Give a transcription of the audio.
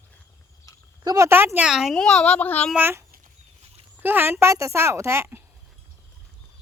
คือบ่ตัดหญ้าให้งัววะบักหำวะ คือหันไปแต่เช้าแท้